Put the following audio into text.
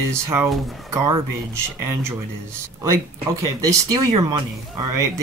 Is how garbage Android is. Like, okay, they steal your money, alright?